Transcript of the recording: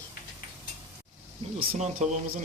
Isınan tavamızın